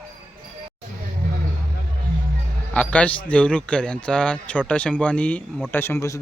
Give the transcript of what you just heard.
आकाश देवरुखकर यांचा छोटा शंभू आणि मोठा शंभू.